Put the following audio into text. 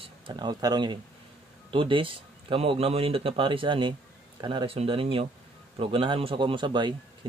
Tan-aw tarong niyo. 2 days kamo og namo nindot nga pares ani kana ra sundan ninyo. Pero ganahan mo sa kuha mo sabay.